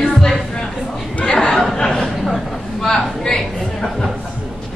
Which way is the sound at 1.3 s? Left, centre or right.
Centre.